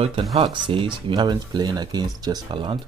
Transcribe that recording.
Ten Hag says we aren't playing against just Haaland.